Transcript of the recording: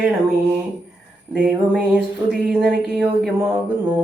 ദൈവമേ, സ്തുതി നിനക്ക് യോഗ്യമാകുന്നു.